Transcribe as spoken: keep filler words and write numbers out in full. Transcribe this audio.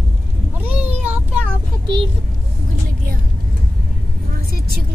अरे यहाँ पे आपका पेड़ लग गया, वहाँ से।